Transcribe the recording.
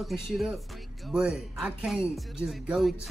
Fucking shit up, but I can't just go to